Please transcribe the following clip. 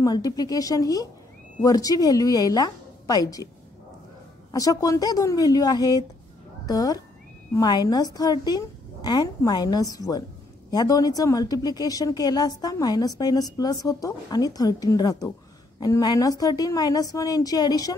Multiplication ही वरची value यायला पाहिजे. अशा कोणत्या दोन व्हॅल्यू आहेत? तर -13 अँड -1. ह्या दोन्हीचं मल्टिप्लिकेशन केलं असता minus minus plus होतो आणि 13 राहतो आणि -13 -1 यांची ॲडिशन.